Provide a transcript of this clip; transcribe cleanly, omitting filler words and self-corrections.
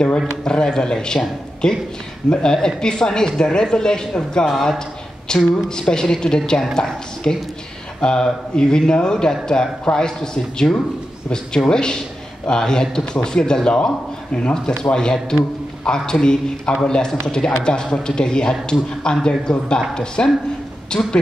The word revelation. Okay? Epiphany is the revelation of God especially to the Gentiles. Okay? We know that Christ was a Jew. He was Jewish. He had to fulfill the law. That's why he had to actually, our lesson for today, our gospel today, he had to undergo baptism to